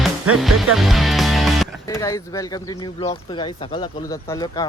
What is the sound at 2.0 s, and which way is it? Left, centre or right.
Speech, centre.